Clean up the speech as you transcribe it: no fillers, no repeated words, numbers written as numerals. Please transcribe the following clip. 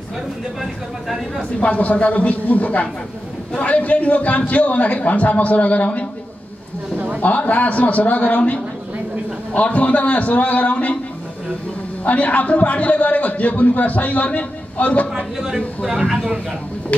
नेपाली कर्मचारी र नेपालको सरकारको बिच पुलको काम गर्छ। तर अहिले ट्रेड युनियनको काम के हो भन्दाखेरि भन्सारमा सरुवा गराउने, राजमा सरुवा गराउने, अर्थ मन्त्रालयमा सरुवा गराउने, अनि आफ्नो पार्टीले गरेको जे पनि कुरा सही गर्ने, अरूको पार्टीले गरेको कुरामा आन्दोलन गर्ने।